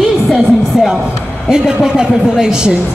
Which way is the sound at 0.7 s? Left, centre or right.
Centre.